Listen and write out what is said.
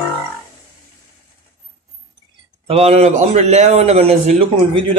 طبعا أنا بأمر الله وأنا بنزل لكم الفيديو ده.